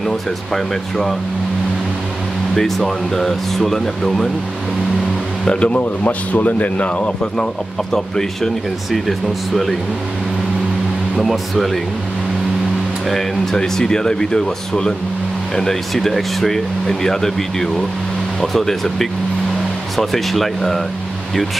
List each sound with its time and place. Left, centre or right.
0.0 s speech: centre
2.5 s speech: centre
5.4 s speech: left
5.7 s a man's voice: left
7.9 s speech: centre
11.5 s speech: centre
13.1 s speech: centre